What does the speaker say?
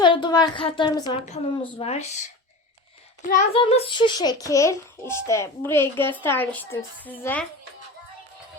Böyle duvar kartlarımız var, panomuz var. Ranzamız şu şekil. İşte burayı göstermiştim size.